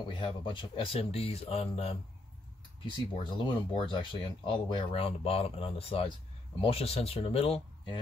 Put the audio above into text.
We have a bunch of SMDs on PC boards, aluminum boards actually, and all the way around the bottom and on the sides. A motion sensor in the middle.